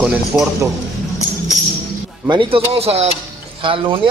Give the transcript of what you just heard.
Con el Porto. Manitos, vamos a jalonear.